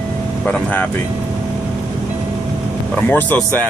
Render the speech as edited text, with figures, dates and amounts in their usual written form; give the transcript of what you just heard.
But I'm happy. But I'm more so sad.